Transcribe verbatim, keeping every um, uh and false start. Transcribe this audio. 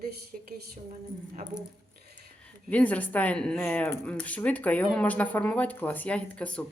Десь якийсь у мене або Він зростає не м, швидко, його можна формувати, клас, ягідка супер.